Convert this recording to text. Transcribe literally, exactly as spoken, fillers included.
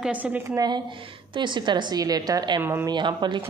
कैसे लिखना है, तो इसी तरह से ये लेटर एम हमें यहाँ पर लिखना।